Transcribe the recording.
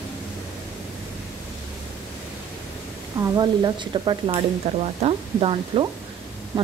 ఆవాలు ఇలా చిటపట్లాడిన తర్వాత దాంట్లో.